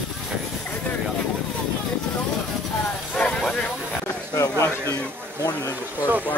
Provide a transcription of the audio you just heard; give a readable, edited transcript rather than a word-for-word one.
Wednesday morning and started.